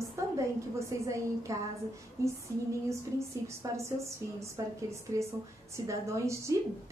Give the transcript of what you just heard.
Também que vocês aí em casa ensinem os princípios para os seus filhos, para que eles cresçam cidadãos de